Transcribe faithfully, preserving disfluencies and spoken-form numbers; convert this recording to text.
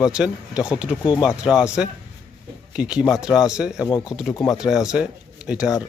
পাচ্ছেন এটা কতটুকু মাত্রা আছে, কি কি মাত্রা আছে এবং কতটুকু মাত্রায় আছে এটার।